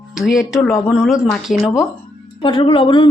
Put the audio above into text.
ধুয়ে একটু লবণ হলুদ মাখিয়ে নেবো। পটলগুলো লবণ হলুদ।